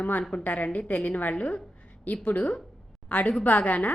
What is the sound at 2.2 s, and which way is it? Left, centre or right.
A woman's voice, left.